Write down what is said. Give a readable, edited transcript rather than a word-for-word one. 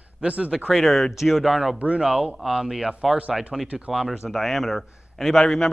This is the crater Giordano Bruno on the far side, 22 kilometers in diameter. Anybody remember